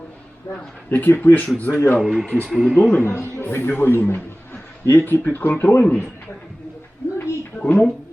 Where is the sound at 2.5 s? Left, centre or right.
Centre.